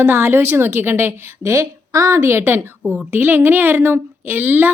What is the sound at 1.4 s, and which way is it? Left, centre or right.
A woman's voice, right.